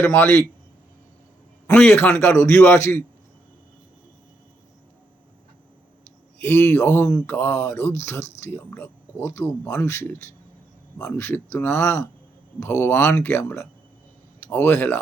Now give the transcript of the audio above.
মালিক, আমি এখানকার অধিবাসী। এই অহংকার ঔদ্ধত্যে আমরা কত মানুষের তো না, ভগবানকে আমরা অবহেলা।